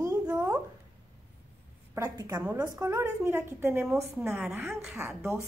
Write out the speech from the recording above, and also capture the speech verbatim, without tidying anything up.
Practicamos los colores. Mira, aquí tenemos naranja, dos.